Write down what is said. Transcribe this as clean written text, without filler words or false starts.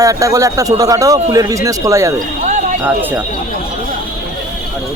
হাজার টাকা হলে একটা ছোটোখাটো ফুলের বিজনেস খোলা যাবে। আচ্ছা।